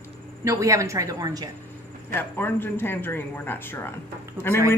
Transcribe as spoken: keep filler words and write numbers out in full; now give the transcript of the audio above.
No, we haven't tried the orange yet. Yeah, orange and tangerine we're not sure on. I mean, Oops, sorry. We